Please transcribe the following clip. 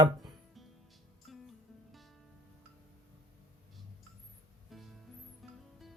บ